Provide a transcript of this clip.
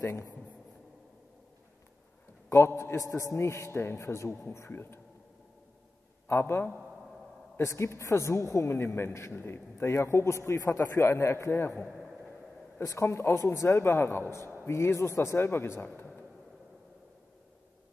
Denken. Gott ist es nicht, der in Versuchung führt. Aber es gibt Versuchungen im Menschenleben. Der Jakobusbrief hat dafür eine Erklärung. Es kommt aus uns selber heraus, wie Jesus das selber gesagt hat.